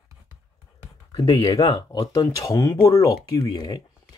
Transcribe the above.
근데 얘가 어떤 정보를 얻기 위해.